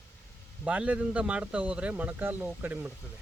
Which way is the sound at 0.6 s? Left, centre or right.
Right.